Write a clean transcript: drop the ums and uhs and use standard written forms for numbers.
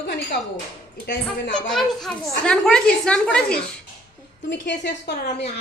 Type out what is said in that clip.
ওখানে খাবো, এটাই হবে না আবার। স্নান করেছিস? স্নান করেছিস? তুমি খেয়ে শেষ করো, আমি।